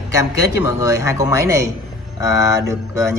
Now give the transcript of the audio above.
Cam kết với mọi người hai con máy này được.